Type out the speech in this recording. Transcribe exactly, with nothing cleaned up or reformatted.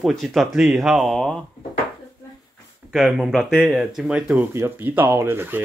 Bộ chỉ tọt lì ha ó. Cái mồm đặt tê chỉ mấy tù kiểu bí tàu lên là.